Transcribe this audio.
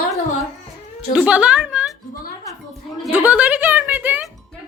Da var. Dubalar mı? Dubalar var. Fosforlu. Dubaları görmedim.